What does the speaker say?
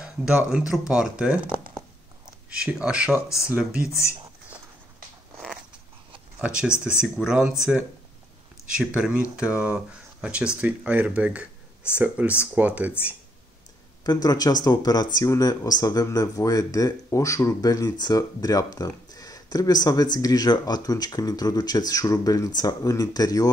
Da într-o parte și așa slăbiți aceste siguranțe și permit acestui airbag să îl scoateți. Pentru această operațiune o să avem nevoie de o șurubelniță dreaptă. Trebuie să aveți grijă atunci când introduceți șurubelnița în interior.